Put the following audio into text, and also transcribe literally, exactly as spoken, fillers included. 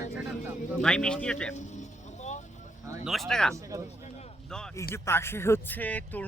ভাই মিষ্টি আছে দশ টাকা। এই যে পাশে হচ্ছে।